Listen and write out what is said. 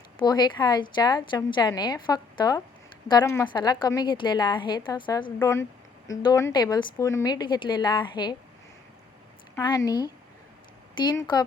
पोहे खायच्या चमच्याने फक्त गरम मसाला कमी घेतलेला आहे. तसंच 2 टेबलस्पून मीठ घेतलेलं आहे आणि 3 कप.